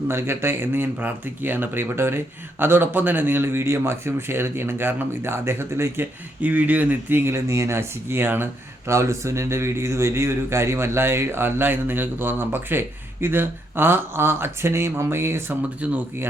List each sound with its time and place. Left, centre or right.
0.1 s speech: right
6.4 s speech: right
7.3 s speech: right
8.9 s speech: right
15.8 s speech: right